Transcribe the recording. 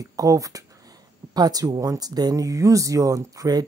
Curved part you want. Then you use your thread.